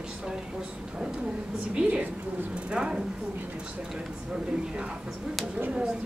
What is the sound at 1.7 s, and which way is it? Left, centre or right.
A woman's voice, right.